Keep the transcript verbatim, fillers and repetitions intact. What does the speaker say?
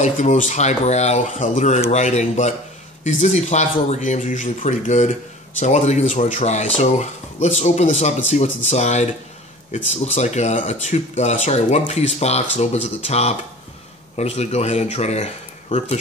Like the most highbrow uh, literary writing, but these Disney platformer games are usually pretty good, so I wanted to give this one a try. So let's open this up and see what's inside. It looks like a, a two, uh, sorry, a one-piece box. It opens at the top. I'm just gonna go ahead and try to rip this.